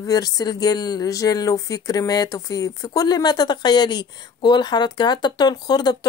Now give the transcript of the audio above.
بيرسل جل، وفي كريمات، وفي كل ما تتخيليه جوه الحارات كده. حتى بتوع الخردة بتوع.